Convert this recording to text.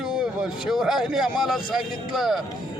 शिवरायांनी आम्हाला सांगितलं.